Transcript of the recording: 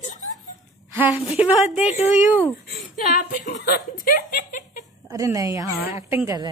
Happy birthday to you. Happy birthday. अरे नहीं, हाँ एक्टिंग कर रहा है।